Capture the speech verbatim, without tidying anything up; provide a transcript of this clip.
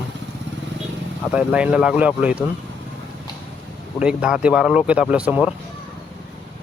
आता लाईनला लागलो आहे आपलं. इथून पुढे एक दहा ते बारा लोक आहेत आपल्यासमोर.